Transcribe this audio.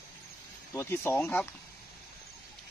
ตัวที่สองครับ